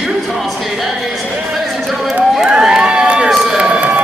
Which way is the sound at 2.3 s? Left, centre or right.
Centre.